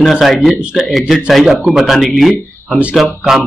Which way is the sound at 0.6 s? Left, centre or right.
Centre.